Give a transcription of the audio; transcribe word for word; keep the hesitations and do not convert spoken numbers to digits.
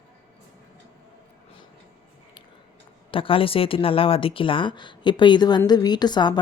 தக்காளி சேர்த்து நல்லா வதக்கலாம். இப்போ இது வந்து வீட்டு சாப்பாடு.